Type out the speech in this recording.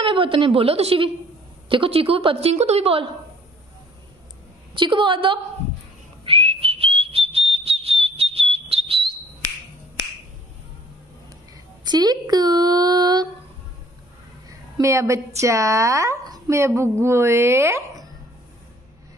मेरे पुत्त ने, बोलो तुसी भी। देखो चीकू भी, चीकू तू भी बोल, चीकू बोल दो। चीकू मेरा बच्चा, मेरा बुग्गू।